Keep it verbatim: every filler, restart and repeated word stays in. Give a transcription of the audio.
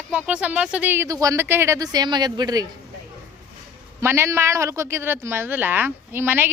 ಮಕ್ಳು ಸಂಭಾಳ್ಸೋದು ಇದು ಒಂದಕ್ಕೆ ಹಿಡಿಯೋದು ಸೇಮ್ ಆಗ್ಯದ ಬಿಡ್ರಿ. ಮನೇನ್ ಮಾಡಿ ಹೊಲಕ್ಕೆ ಹೋಗಿದ್ರತ್ ಮೊದಲ, ಈಗ ಮನ್ಯಾಗ.